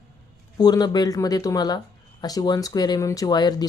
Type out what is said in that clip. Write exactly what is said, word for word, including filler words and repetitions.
पूर्ण बेल्टमध्ये तुम्हाला अशी one square M एमची wire दिस.